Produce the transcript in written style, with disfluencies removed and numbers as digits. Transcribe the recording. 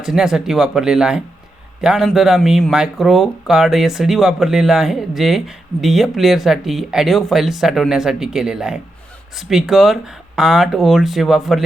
वाचण्यासाठी वापरलेला आहे. त्यानंतर आम्ही micro card SD वापरलेला आहे, जे DF प्लेअरसाठी audio file साठवण्यासाठी केलेलं आहे. स्पीकर 8 व्होल्टचे वापरले.